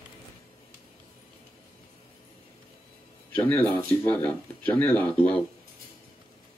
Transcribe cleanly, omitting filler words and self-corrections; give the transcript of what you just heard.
Janela ativada, janela atual.